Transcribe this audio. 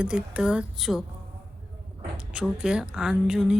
দেখতে পাচ্ছ চোখে আঞ্জনি।